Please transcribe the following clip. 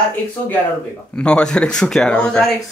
111 रुपए का। 9111 रुपए।